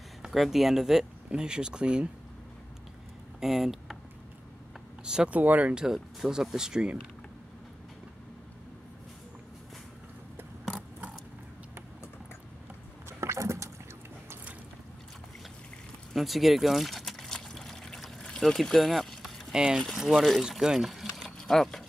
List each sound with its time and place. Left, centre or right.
0.2 s speech: centre
3.3 s a sound: centre
5.0 s speech: centre
5.4 s speech: right
5.8 s speech: centre
13.2 s rowboat: right
16.1 s pour: centre
18.2 s vehicle: centre
19.5 s speech: centre
20.4 s pour: centre